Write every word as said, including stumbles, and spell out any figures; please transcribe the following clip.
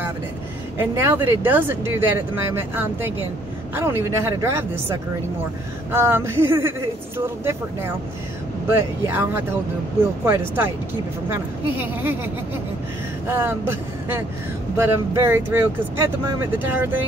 Driving it. And now that it doesn't do that at the moment, I'm thinking, I don't even know how to drive this sucker anymore. Um, it's a little different now. But yeah, I don't have to hold the wheel quite as tight to keep it from kind of... um, but, but I'm very thrilled because at the moment, the tire thing